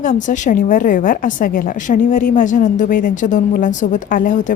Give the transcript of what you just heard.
आमचा शनिवार रविवार असा गेला. शनिवारी माझ्या नंदुबाई त्यांच्या दोन मुलांसोबत आल्या होत्या.